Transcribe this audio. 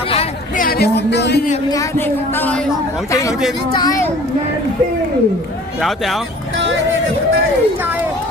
เนี่ยเด็กของเตยเนี่ยเป็นไงเด็กของเตย ของจริงของจริง ใจ แนนซี่ แจ๋วแจ๋ว เตยเนี่ยเด็กของเตยใจ